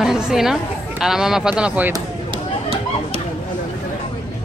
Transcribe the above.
Ahora sí, ¿no? A la mamá falta una poquito.